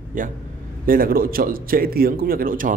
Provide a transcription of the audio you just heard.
nhá. Đây là cái độ trễ tiếng cũng như cái độ tròn.